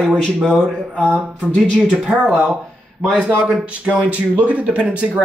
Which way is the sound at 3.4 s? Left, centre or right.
Centre.